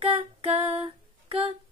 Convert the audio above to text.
G, G, G.